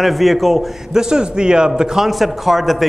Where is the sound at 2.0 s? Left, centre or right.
Centre.